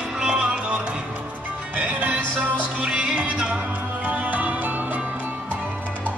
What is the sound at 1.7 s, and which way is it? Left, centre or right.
Music, right.